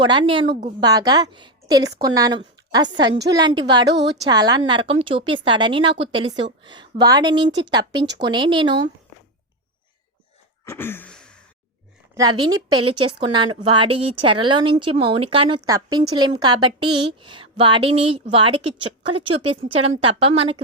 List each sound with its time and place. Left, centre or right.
0.0 s a woman's voice: centre
3.8 s a woman's voice: right
4.3 s a woman's voice: centre
10.7 s gasp: centre
12.1 s a woman's voice: centre